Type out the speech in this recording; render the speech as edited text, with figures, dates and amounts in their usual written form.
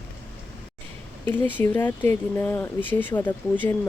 ಇಲ್ಲಿ ಶಿವರಾತ್ರಿಯ ದಿನ ವಿಶೇಷವಾದ ಪೂಜೆಯನ್ನು.